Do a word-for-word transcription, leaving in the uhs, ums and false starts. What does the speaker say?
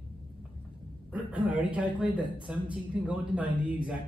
I already calculated that seventeen can go into ninety exactly.